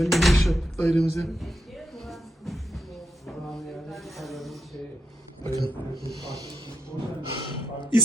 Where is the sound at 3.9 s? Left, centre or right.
Centre.